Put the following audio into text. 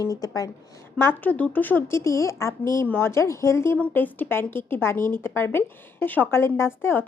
নিতে পারেন। মাত্র দুটো সবজি দিয়ে আপনি মজার হেলদি এবং টেস্টি প্যানকেকটি বানিয়ে নিতে পারবেন সকালের নাস্তায়।